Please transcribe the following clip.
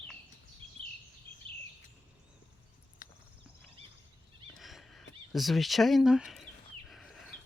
Звичайно.